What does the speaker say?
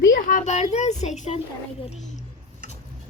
Bir haberden 80 tane gelir.